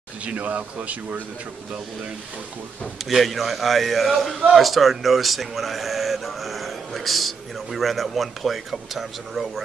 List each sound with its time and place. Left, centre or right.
0.2 s speech: right
3.1 s speech: centre